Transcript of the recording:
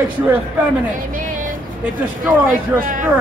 Makes you effeminate. Amen. It destroys your spirit.